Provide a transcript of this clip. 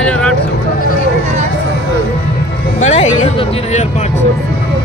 800। बड़ा है ये। तो 3500।